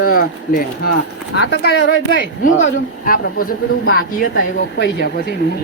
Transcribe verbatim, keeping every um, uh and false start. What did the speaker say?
લે હા આ તો કઈ રોહિતભાઈ, હું કહું છું, આપડે પછી પેલું બાકી હતા એ કોક પૈસા પછી.